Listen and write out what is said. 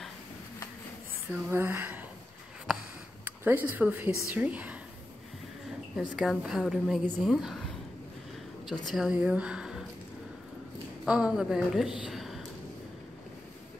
So, place is full of history. There's Gunpowder magazine, which will tell you all about it.